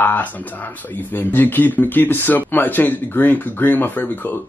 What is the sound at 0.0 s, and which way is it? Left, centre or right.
Speech, left.